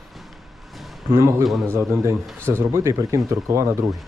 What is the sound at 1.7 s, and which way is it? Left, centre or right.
Speech, right.